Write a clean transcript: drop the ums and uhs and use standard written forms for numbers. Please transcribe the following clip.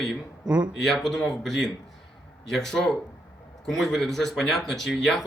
Мгм. І я подумав, блін, якщо комусь буде щось понятно, чи я.